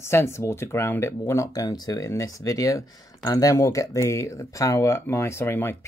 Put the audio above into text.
Sensible to ground it, but we're not going to in this video. And then we'll get the power, my